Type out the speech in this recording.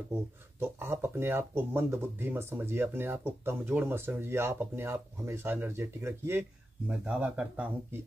को। तो आप अपने आप को मंद बुद्धि मत समझिए, अपने आप को कमजोर मत समझिए, आप अपने आप को हमेशा एनर्जेटिक रखिए। मैं दावा करता हूं कि।